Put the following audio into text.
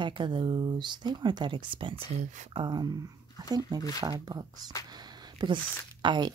Pack of those. They weren't that expensive. I think maybe $5 because I